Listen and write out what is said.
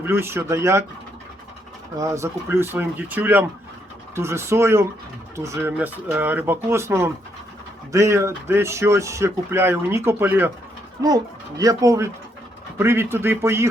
Подивлюсь, що да як. Закуплю своїм дівчулям ту же сою, ту же рибакосну, де що ще купляю у Нікополі. Ну, є привід туди поїхати.